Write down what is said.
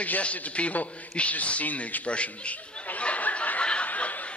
Suggest it to people, you should have seen the expressions.